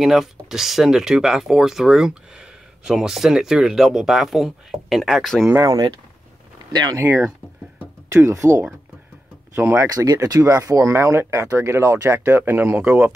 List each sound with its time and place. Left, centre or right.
0.0 s speech: centre
6.7 s speech: right
7.0 s speech: right
8.1 s speech: right
9.8 s speech: right